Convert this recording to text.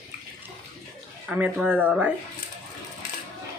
আমি আর তোমাদের দাদাভাই।